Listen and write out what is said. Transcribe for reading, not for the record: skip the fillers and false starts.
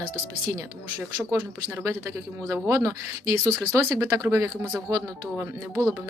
Нас до спасіння, тому що якщо кожен почне робити так, як йому завгодно, і Ісус Христос якби так робив, як йому завгодно, то не було б в